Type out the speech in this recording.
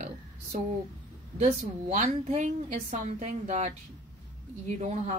So this one thing is something that you don't have.